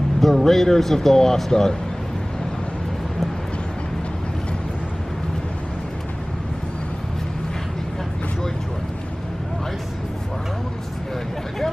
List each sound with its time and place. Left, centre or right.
0.2 s speech: centre